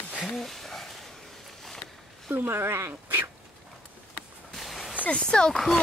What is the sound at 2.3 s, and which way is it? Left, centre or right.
Speech, right.